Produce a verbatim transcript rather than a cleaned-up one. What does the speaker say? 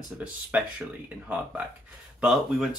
Especially in hardback. But we went